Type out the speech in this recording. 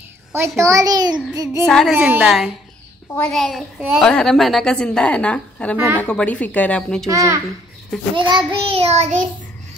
और तो सारे जिंदा हैं। और हरम बहना का जिंदा है ना, हरम बहना को बड़ी फिक्र है अपने चूज़ों की। मेरा भी और।